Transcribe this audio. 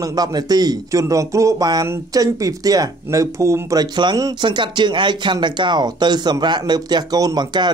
10 នាទីជនរងគ្រោះបានចេញពីផ្ទះនៅភូមិព្រែកក្លឹងសង្កាត់ជើងឯកខណ្ឌដង្កោទៅសម្រាកនៅផ្ទះកូនបង្កើត។